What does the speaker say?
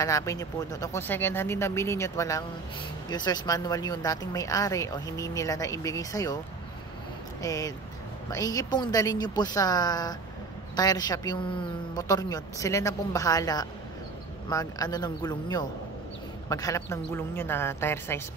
Hanapin niyo po doon. O kung second hand din nabili niyo at walang user's manual yung dating may-ari o hindi nila naibigay sa'yo, eh, maigi pong dalhin niyo po sa tire shop yung motor nyo. Sila na pong bahala mag ano ng gulong nyo. Maghanap ng gulong nyo na tire size.